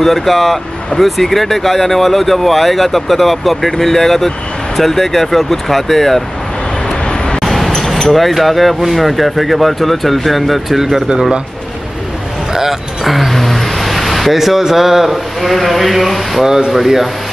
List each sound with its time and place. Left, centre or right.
0.0 s speech: centre
7.4 s a sound: centre
8.1 s speech: centre
13.0 s vehicle: centre
14.6 s speech: centre